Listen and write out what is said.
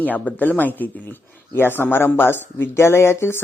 याबद्दल माहिती दिली. या समारंभास विद्यालयातील.